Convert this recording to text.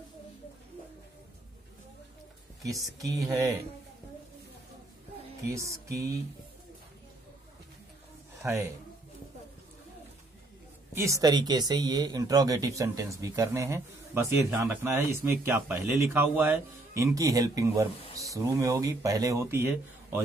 किसकी है, किसकी है। इस तरीके से ये इंट्रोगेटिव सेंटेंस भी करने हैं। बस ये ध्यान रखना है इसमें क्या पहले लिखा हुआ है, इनकी हेल्पिंग वर्ब शुरू में होगी, पहले होती है, और।